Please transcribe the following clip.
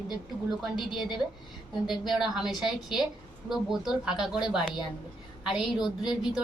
একটু গ্লুকন-ডি দিয়ে দেবে, দেখবে ওরা হামেশাই খেয়ে পুরো বোতল ফাঁকা করে বাড়ি আনবে। আর এই রোদ্রের ভিতরে।